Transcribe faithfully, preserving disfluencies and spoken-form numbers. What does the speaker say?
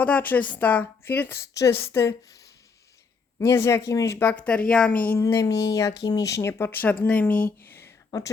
Woda czysta, filtr czysty, nie z jakimiś bakteriami innymi, jakimiś niepotrzebnymi.